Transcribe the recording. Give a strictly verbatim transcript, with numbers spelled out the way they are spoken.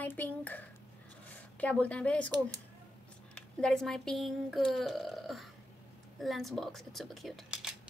Pink, क्या बोलते हैं भाई इसको, that is my pink lens box. It's super cute.